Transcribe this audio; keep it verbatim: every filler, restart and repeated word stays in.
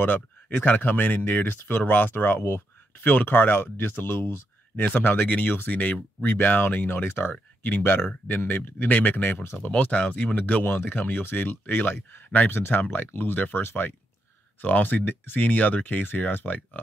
Up. It's kind of come in and there just to fill the roster out, well, fill the card out just to lose. And then sometimes they get in U F C and they rebound and, you know, they start getting better. Then they then they make a name for themselves. But most times, even the good ones, they come to U F C, they, they like ninety percent of the time like lose their first fight. So I don't see, see any other case here. I was like, uh,